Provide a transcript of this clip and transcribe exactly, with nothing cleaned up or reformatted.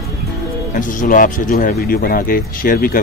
मैंने सोचा चलो आपसे जो है वीडियो बना के शेयर भी कर।